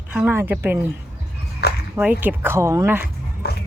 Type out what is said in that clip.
ข้างล่างจะเป็น ไว้เก็บของนะ